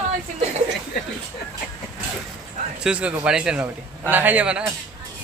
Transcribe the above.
చూసుకోక పడేసాను ఒకటి. హాయ్ చెప్పనా?